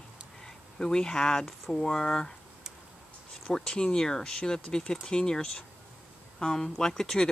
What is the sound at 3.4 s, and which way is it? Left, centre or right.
Speech, centre.